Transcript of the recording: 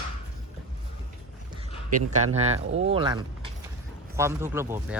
เป็นการหา โอ้ร้าน ความทุกระบบแล้ว